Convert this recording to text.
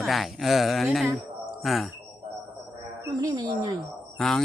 ได้ เออ อันนั้น มันนี่มันใหญ่ เอา